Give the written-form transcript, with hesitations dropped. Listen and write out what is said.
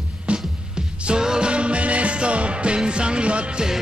Solo me ne sto pensando a te.